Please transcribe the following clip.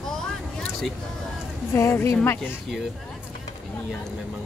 See? Very much. Came here. Ini yang memang.